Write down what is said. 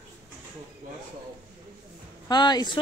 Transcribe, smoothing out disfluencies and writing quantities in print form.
Ha, isot.